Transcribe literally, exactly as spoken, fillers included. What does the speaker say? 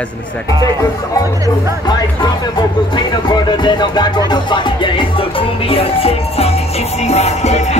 In a second. Mic dropping vocals, paint a brother, then I'm back on the fight. Yeah, it's the cumbia, tick tock, gypsy rock, hip.